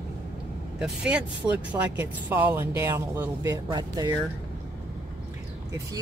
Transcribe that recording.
The fence looks like it's falling down a little bit right there. If you